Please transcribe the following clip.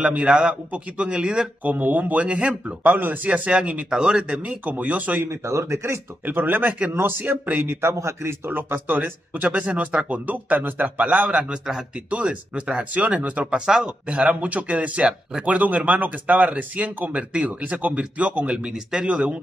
La mirada un poquito en el líder como un buen ejemplo. Pablo decía, sean imitadores de mí como yo soy imitador de Cristo. El problema es que no siempre imitamos a Cristo los pastores. Muchas veces nuestra conducta, nuestras palabras, nuestras actitudes, nuestras acciones, nuestro pasado dejarán mucho que desear. Recuerdo un hermano que estaba recién convertido. Él se convirtió con el ministerio de un